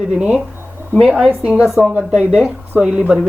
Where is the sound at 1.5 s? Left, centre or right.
Centre.